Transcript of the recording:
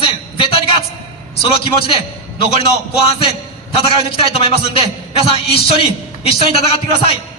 せん。絶対に勝つ、その気持ちで残りの後半戦戦い抜きたいと思いますんで、皆さん一緒に戦ってください。